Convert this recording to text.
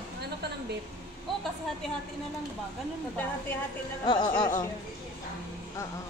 Ano ka ng beef? Oh, kasi hati-hati na lang ba? Ganun ba? Hati-hati na lang. Oo. Oo.